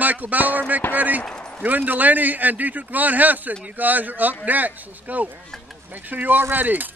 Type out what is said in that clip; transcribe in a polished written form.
Michael Bauer, make ready. Ewan Delaney and Dietrich von Hessen, you guys are up next. Let's go. Make sure you are ready.